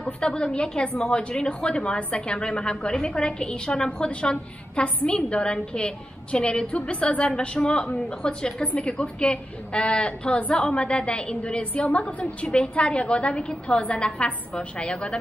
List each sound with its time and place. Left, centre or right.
0.0 s a woman's voice: centre